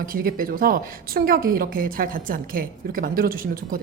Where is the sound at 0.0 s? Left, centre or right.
Right.